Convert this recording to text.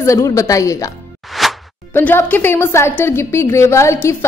जरूर बताइएगा। पंजाब के फेमस एक्टर गिप्पी ग्रेवाल की।